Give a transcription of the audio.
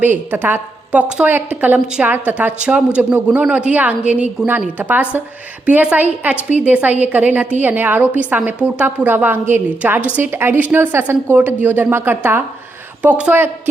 2 તથા POCSO act કલમ 4 તથા 6 મુજબનો ગુનો નોંધી આ અંગેની ગુનાની તપાસ પીએસઆઈ એચપી દેસાઈએ કરેલ હતી અને આરોપી સામે પૂરતા પુરાવા અંગેની chargesheet additional session court દિયોદરમાં કરતા પોક્સો.